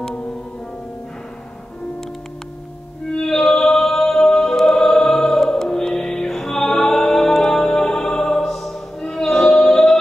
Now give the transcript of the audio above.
Lonely house.